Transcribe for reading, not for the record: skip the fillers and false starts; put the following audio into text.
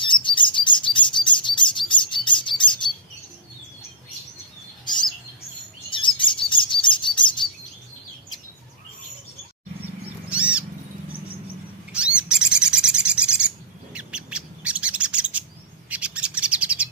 (no speech)